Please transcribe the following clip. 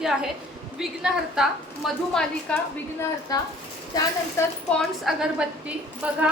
आहे विघ्नहर्ता, मधुमालिका विघ्नहर्ता. त्यानंतर पॉन्ड्स अगरबत्ती बघा.